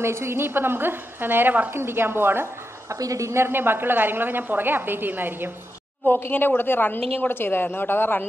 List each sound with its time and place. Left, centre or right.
0.0 s a woman's voice: right
2.9 s speech: right
3.4 s a woman's voice: right
6.0 s a woman's voice: left